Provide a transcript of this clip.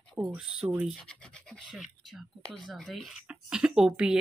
ओ sorry, चाकू को ज़्यादा ही ओपी है।